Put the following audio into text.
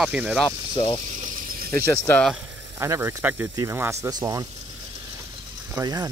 Topping it up, so it's just, I never expected it to even last this long. But yeah,